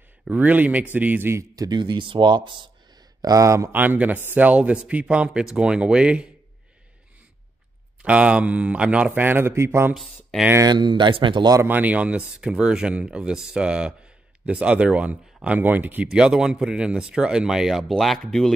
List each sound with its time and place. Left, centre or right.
0.3 s speech: right
1.5 s speech: right
2.9 s a sound: right
3.7 s a man's voice: right
8.0 s a man's voice: centre
9.2 s a man's voice: right
10.6 s speech: right
11.6 s a man's voice: right
16.1 s a man's voice: centre